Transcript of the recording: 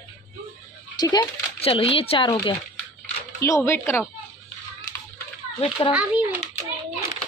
ठीक है, चलो ये 4 हो गया। लो वेट कराओ, वेट कराओ। अभी।